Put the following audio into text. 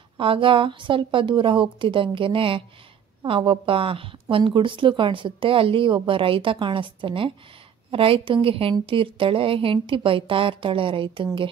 ಆಗ ಸ್ವಲ್ಪ ದೂರ ಹೋಗ್ತಿದ್ದಂಗೆ ಒಂದು ಗುಡಿಸ್ಲು ಕಾಣಿಸುತ್ತೆ. ಅಲ್ಲಿ ಒಬ್ಬ ರೈತ ಕಾಣಿಸ್ತಾನೆ. ರೈತಂಗೆ ಹೆಂಡತಿ ಇರ್ತಾಳೆ. ಹೆಂಡತಿ ಬೈತಾ ಇರ್ತಾಳೆ ರೈತಂಗೆ.